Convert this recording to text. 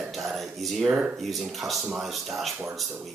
Data easier using customized dashboards that we